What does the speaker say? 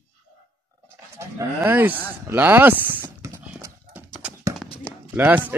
Nice. Last. Last.